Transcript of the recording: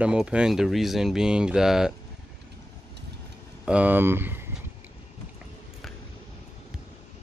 Them open. The reason being that